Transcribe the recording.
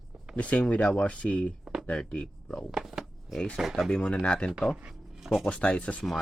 The same with our C30 Pro. Okay, so tabi muna natin to. Focus tayo sa smart.